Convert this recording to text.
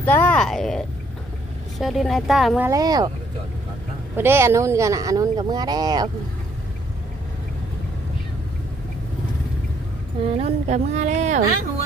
ต้า เชอดินไอต้าเมื่อแล้ว บ่ได้อนนท์กันนะอนนท์กับเมื่อแล้ว อนนท์กับเมื่อแล้ว หัว